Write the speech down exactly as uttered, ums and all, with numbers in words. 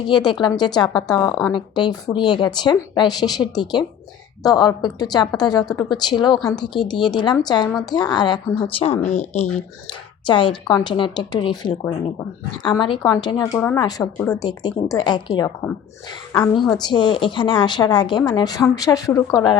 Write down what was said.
গিয়ে দেখলাম যে চা পাতা অনেকটাই ফুরিয়ে গেছে, প্রায় শেষের দিকে। তো অল্প একটু চা পাতা যতটুকু ছিল ওখান থেকে দিয়ে দিলাম চায়ের মধ্যে। আর এখন হচ্ছে আমি এই চায়ের কন্টেনারটা একটু রিফিল করে নিব। আমার এই কন্টেনারগুলো না সবগুলো দেখতে কিন্তু একই রকম। আমি হচ্ছে এখানে আসার আগে, মানে সংসার শুরু করার।